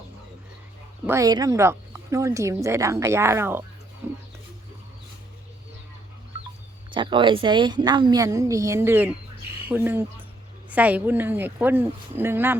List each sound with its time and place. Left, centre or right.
1.0 s speech: centre
6.9 s speech: centre